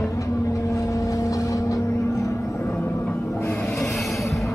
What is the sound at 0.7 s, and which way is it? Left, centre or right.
Vehicle, left.